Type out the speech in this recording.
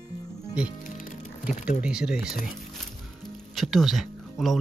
Etu bitor te ase toh, sabi. Chutu ase.